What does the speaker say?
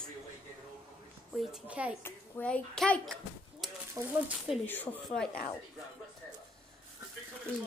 We're eating cake. We ate cake. I'm going to finish off right now.